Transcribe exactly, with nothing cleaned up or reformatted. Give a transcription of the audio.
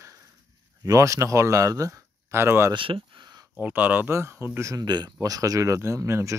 Yosh nihollarni parvarishi Oltiariqda xuddi shunday, boshqa joylarda ham menimcha.